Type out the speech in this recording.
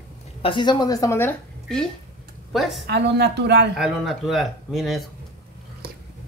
Así somos de esta manera y pues a lo natural. A lo natural, miren eso.